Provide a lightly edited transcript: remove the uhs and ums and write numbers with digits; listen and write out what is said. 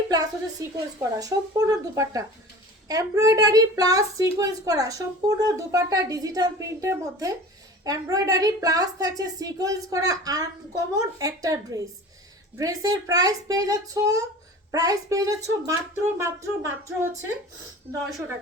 Plus হচ্ছে sequence করা সম্পূর্ণ দুপাট্টা, embroidery plus sequence করা সম্পূর্ণ দুপাট্টা, ডিজিটাল প্রিন্টের মধ্যে এমব্রয়ডারি প্লাস থাকছে সিকোয়েন্স করা আনকমন একটা ড্রেস। ড্রেসের প্রাইস পেয়ে যাচ্ছ মাত্র মাত্র মাত্র হচ্ছে 900 টাকা।